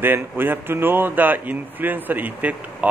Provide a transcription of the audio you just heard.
Then we have to know the influence or effect